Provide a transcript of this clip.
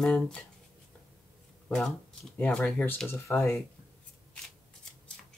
Well, yeah, right here says a fight.